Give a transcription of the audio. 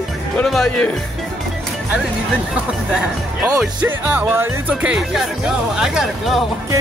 What about you? I didn't even know that. Oh shit! Ah, well, it's okay. I gotta go. I gotta go.